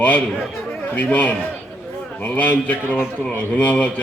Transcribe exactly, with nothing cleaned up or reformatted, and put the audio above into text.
వారు శ్రీమాన్ నల్లాన్ చక్రవర్తులు రఘునాథాచార్య.